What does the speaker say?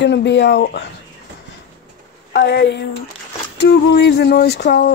Gonna be out. I do believe the Noisecrawler